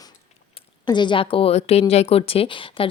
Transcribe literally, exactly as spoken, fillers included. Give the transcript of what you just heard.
যে যাক, ও একটু এনজয় করছে তার।